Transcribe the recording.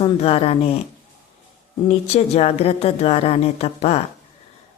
ద్వారానే, నిత్య జాగ్రత్త ద్వారానే తప్ప.